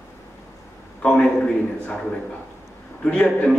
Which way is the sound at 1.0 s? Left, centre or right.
Centre.